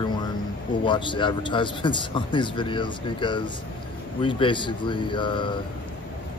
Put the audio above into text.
Everyone will watch the advertisements on these videos because we basically